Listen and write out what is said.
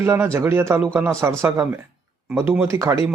જિલ્લાના ઝઘડિયા તાલુકાના સારસા ગામે મધુમતી ખાડીમાં.